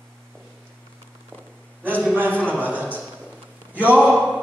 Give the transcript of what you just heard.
Let's be mindful about that. Your